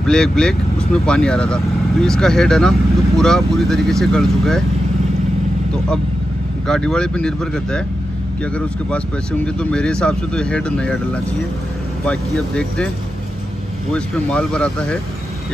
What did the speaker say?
Black black उसमें पानी आ रहा था। तो इसका हेड है ना जो पूरी तरीके से गल चुका है। तो अब गाड़ी वाले पे निर्भर करता है कि अगर उसके पास पैसे होंगे तो मेरे हिसाब से तो हेड नया डलना चाहिए। बाकी अब देखते हैं वो इस पर माल भराता है।